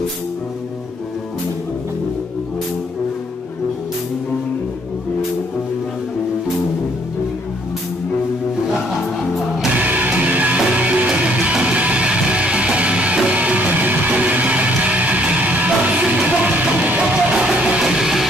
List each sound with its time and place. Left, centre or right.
9.8 s music: right; by 18.2 s centre